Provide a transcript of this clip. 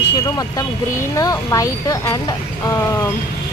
మొత్తం green, white and.